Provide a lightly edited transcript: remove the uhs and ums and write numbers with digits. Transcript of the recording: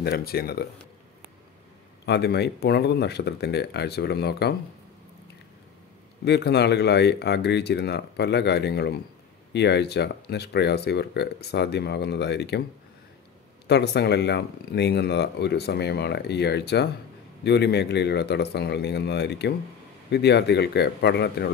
ചെയ്യുന്നത്. ആദ്യമായി പുണർതം നക്ഷത്രത്തിന്റെ ആഴ്ചഫലം നോക്കാം. ദീർഘനാളുകളായി ആഗ്രഹിച്ചിരുന്ന പല കാര്യങ്ങളും ഈ ആഴ്ച നിഷ്പ്രയാസം ഇവർക്ക് സാധ്യമാകുന്നതായിരിക്കും. തടസ്സങ്ങളെല്ലാം നീങ്ങുന്ന ഒരു സമയമാണ് ഈ ആഴ്ച. ജോലി മേഖലയിലുള്ള തടസ്സങ്ങൾ നീങ്ങുന്നതായിരിക്കും. വിദ്യാർത്ഥികൾക്ക് പഠനത്തിനുള്ള